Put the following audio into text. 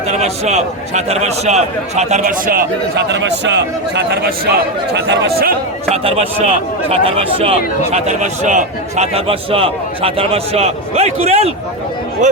1700, 1700, 1700, 1700, 1700, 1700, 1700, 1700, 1700, 1700, 1700। ওই কুরেল।